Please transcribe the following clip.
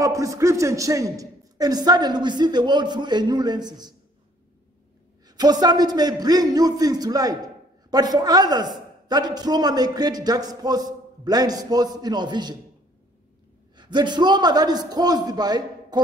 Our prescription changed, and suddenly we see the world through a new lenses. For some, it may bring new things to light, but for others, that trauma may create dark spots, blind spots in our vision. The trauma that is caused by